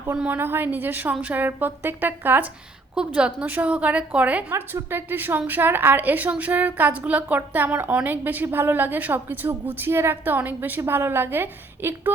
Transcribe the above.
আপন মনে হয় নিজের সংসারের প্রত্যেকটা কাজ খুব যত্ন সহকারে করে। আমার ছোট্ট একটি সংসার, আর এ সংসারের কাজগুলো করতে আমার অনেক বেশি ভালো লাগে, সব কিছু গুছিয়ে রাখতে অনেক বেশি ভালো লাগে। একটু।